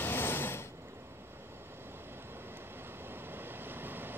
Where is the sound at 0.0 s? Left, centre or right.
Left.